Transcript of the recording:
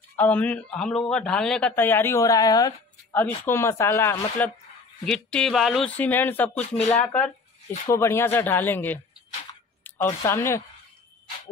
अब हम लोगों का ढालने का तैयारी हो रहा है। अब इसको मसाला मतलब गिट्टी बालू सीमेंट सब कुछ मिलाकर इसको बढ़िया से ढालेंगे। और सामने।